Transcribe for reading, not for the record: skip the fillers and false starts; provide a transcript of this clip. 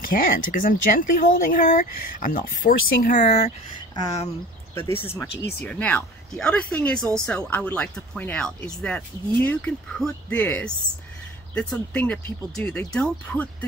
Can't, because I'm gently holding her. I'm not forcing her. But this is much easier. Now, the other thing is also I would like to point out is that you can put this, that's a thing that people do. They don't put the